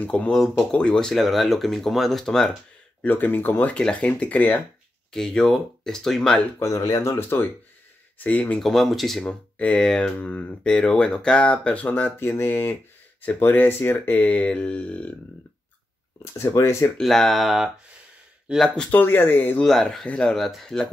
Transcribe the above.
Incomoda un poco, y voy a decir la verdad, lo que me incomoda no es tomar. Lo que me incomoda es que la gente crea que yo estoy mal cuando en realidad no lo estoy. Sí, me incomoda muchísimo. Pero bueno, cada persona tiene, se podría decir, la custodia de dudar, es la verdad. La